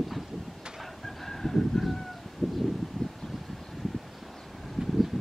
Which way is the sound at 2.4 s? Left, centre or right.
Centre.